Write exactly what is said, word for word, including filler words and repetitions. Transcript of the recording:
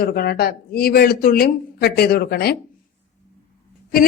കൊടുക്കണം കേട്ടോ. ഈ വെളുത്തുള്ളിയും കട്ട് ചെയ്ത് കൊടുക്കണേ. പിന്നെ.